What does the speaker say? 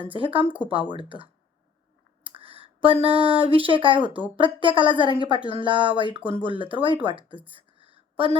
हे काम खूप आवडतं. पण विषय काय होतो, प्रत्येकाला जरांगे पाटलांना वाईट कोण बोललं तर वाईट वाटतंच. पण.